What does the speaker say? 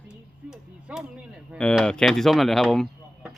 เสื้อสีส้มนี่แหละ เออแขนสีส้มนั่นเลยครับผม